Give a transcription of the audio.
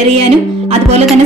ചെയ്യാനും അതുപോലെ തന്നെ.